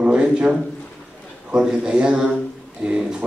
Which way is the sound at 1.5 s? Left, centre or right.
Centre.